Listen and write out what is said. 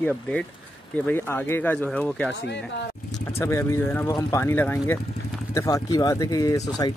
Update कि भाई आगे का जो है वो क्या सीन है। अच्छा भाई अभी जो है ना वो हम पानी लगाएंगे। इत्तेफाक की बात है कि ये सोसाइटी।